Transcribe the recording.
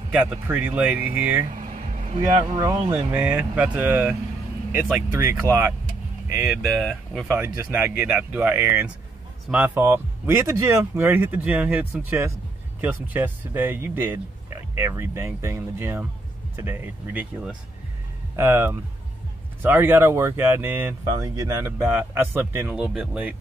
Got the pretty lady here. We got rolling, man. About to, it's like 3 o'clock, and we're finally just now getting out to do our errands. It's my fault. We hit the gym. We already hit the gym, hit some chest, killed some chest today. You did like every dang thing in the gym today. Ridiculous. So I already got our workout in, finally getting out and about. I slept in a little bit late.